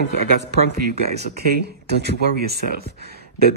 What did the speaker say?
I got a prank for you guys, okay? Don't you worry yourself.